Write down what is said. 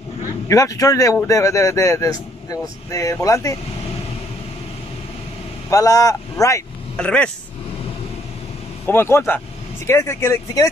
You have to turn the volante para la right, al revés. Como en contra. Si quieres.